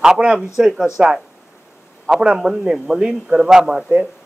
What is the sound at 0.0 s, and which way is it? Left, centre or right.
A man's voice, centre.